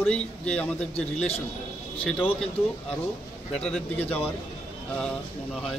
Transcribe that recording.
যে আমাদের যে রিলেশন, সেটাও কিন্তু আরও বেটারের দিকে যাওয়ার মনে হয়।